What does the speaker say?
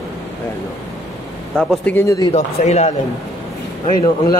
Ayan, no. Tapos tingnan nyo dito sa ilalim. Ayun, no, ang